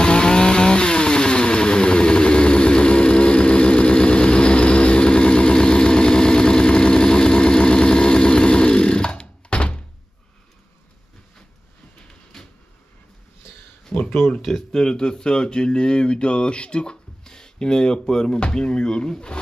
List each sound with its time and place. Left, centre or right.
0.0 s motorcycle: left
12.3 s vehicle: centre
13.9 s a sound: left
14.7 s speech: left
16.8 s speech: left